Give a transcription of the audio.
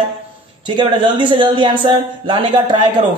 ठीक है बेटा, जल्दी से जल्दी आंसर लाने का ट्राई करो।